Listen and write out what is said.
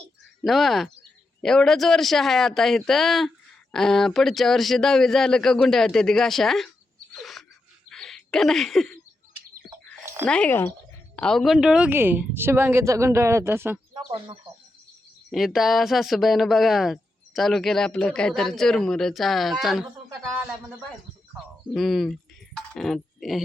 नवा एवढंच वर्ष आहे आता इथं. पुढच्या वर्षी दहावी झालं का गुंडाळते ती गाशा का नाही? नाही का? अहो गुंडाळू की शुभांगीचा गुंडाळा तसं. नको नको. इथं सासूबाईनं बघा चालू केलं आपलं काहीतरी चुरमुर चा. बसून कटाळा आलाय म्हणजे बाहेर बसून खावा. हम्म.